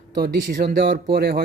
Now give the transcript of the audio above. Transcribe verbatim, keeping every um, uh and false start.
তো ডিসিশন দেওয়ার পরে।